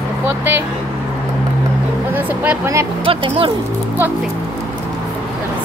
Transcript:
Popote. Pues no se puede poner popote, morro. Popote.